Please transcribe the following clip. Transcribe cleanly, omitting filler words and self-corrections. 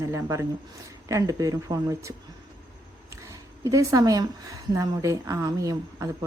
എന്നെല്ലാം പറഞ്ഞു. രണ്ടുപേരും ഫോൺ വെച്ചു. ഇതേ സമയം നമ്മുടെ ആമിയും അതുപോലെ